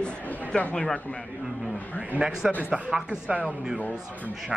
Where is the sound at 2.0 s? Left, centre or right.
Centre.